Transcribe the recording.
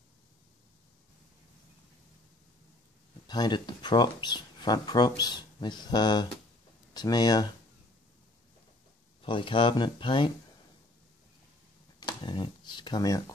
I painted the props, front props, with Tamiya polycarbonate paint, and it's come out.